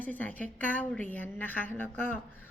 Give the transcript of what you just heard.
ใช้จ่ายแค่ 9 เหรียญนะคะ แล้วก็